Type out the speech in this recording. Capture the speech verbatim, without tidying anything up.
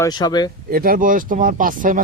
বয়স হবে? এটার বয়স তোমার পাঁচ ছয় মাস।